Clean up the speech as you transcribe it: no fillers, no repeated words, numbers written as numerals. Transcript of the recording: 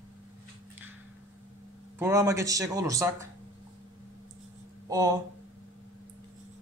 Programa geçecek olursak O.